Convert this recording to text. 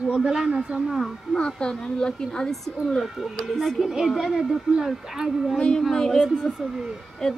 Wuu ogolaanaa, soo maaha? Ma aqaan ani, laakiin adi si un le ku ogoleysi. Laakiin eedada ku laabto caadi waaye. Maxaa Maya, maya, waa iska sasabiyo. Eed.